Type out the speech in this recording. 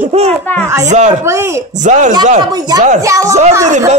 Zar. Ayakkabı. Zar zar. Ayakkabı Zar. Zar dedim ben.